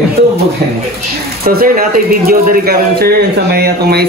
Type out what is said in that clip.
Tubog. So sir, natay video diri karon sir sa may atong may.